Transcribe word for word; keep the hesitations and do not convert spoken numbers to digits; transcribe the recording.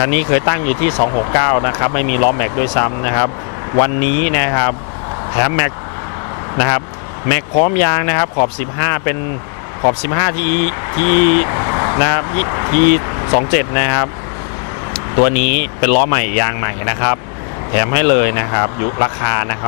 คันนี้เคยตั้งอยู่ที่ สองร้อยหกสิบเก้า นะครับ ไม่มีล้อแม็กด้วยซ้ำนะครับ วันนี้นะครับแถมแม็ก นะครับแม็กพร้อมยางนะครับ ขอบ สิบห้า เป็นขอบ สิบห้า T T นะครับ T สองสิบเจ็ด นะครับ ตัวนี้เป็นล้อใหม่ยางใหม่นะครับ แถมให้เลยนะครับอยู่ราคานะครับ